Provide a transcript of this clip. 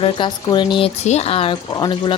কাজ করে নিয়েছি আর অনেকগুলো।